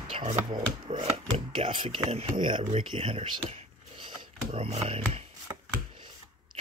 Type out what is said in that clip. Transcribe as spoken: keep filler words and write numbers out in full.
Tartabull, Brett, McGaffigan. Look at that Rickey Henderson. Romine.